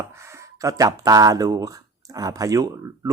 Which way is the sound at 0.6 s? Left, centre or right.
Right.